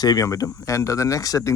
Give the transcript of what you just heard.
Save ചെയ്യാൻ പറ്റും. And the next setting.